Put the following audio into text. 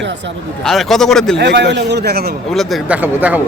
আর কত করে দিলেন? এগুলো? দেখা যাবে। ওগুলো দেখাবো দেখাবো।